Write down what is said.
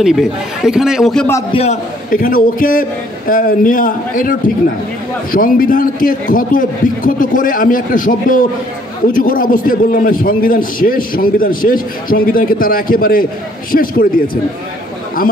নিবে, এখানে ওকে বাদ দেওয়া, এখানে ওকে নেওয়া, এটাও ঠিক না। সংবিধানকে ক্ষত বিক্ষত করে আমি একটা শব্দ উজু করা অবস্থায় বললাম না, সংবিধান শেষ, সংবিধান শেষ, সংবিধানকে তারা একেবারে শেষ করে দিয়েছেন।